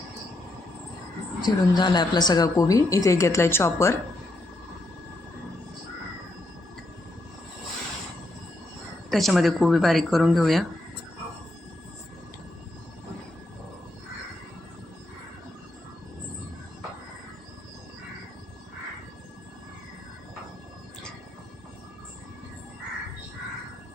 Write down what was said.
चिरून झाला आपला सगळा कोबी. इथे घेतलाय चॉपर, त्याच्यामध्ये कोबी बारीक करून घेऊया.